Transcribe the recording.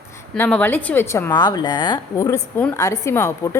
நம்ம வலிச்சு வச்ச மாவில் ஒரு ஸ்பூன் அரிசி மாவு போட்டு.